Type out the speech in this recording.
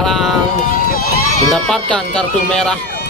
Mendapatkan kartu merah.